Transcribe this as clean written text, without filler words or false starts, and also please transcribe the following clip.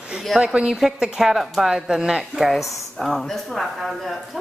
Yeah. Like when you pick the cat up by the neck, guys. That's what I found out.